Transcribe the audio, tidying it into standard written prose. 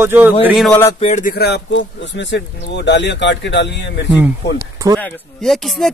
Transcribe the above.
जो ग्रीन वाला पेड़ दिख रहा है आपको, उसमें से वो डालियां काट के डालनी है मिर्ची फूल। ये किसने?